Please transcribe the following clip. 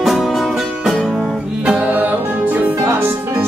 Não te afastes.